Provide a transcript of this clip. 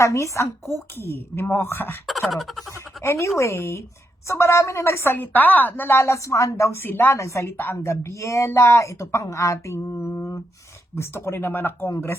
Tamis ang cookie ni Mocha. Charot. Anyway, so marami na nagsalita. Nalalaswaan daw sila. Nagsalita ang Gabriela. Ito pang ating gusto ko rin naman na Congress.